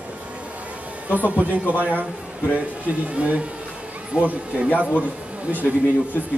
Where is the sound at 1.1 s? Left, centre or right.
Right.